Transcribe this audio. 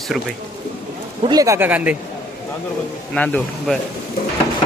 रुपये. कुठले काका कांदे? नांदूर. बर.